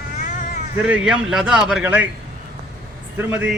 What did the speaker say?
திரு M Latha அவர்களை திருமதி.